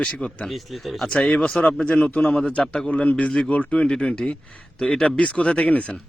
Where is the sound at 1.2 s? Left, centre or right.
Left.